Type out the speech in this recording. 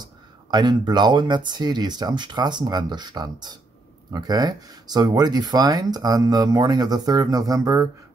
Einen blauen Mercedes, der am Straßenrande stand. Okay, so what did he find on the morning of the 3rd of November?